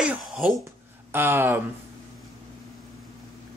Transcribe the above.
I hope.